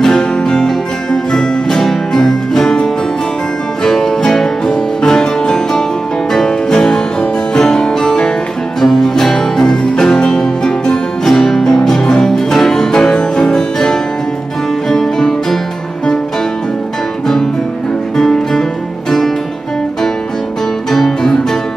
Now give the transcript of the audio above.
(no speech)